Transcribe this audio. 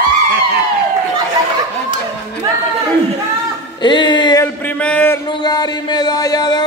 Y el primer lugar y medalla de